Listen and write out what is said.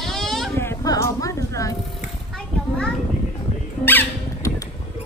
Đẹp quá, ổn quá, được rồi.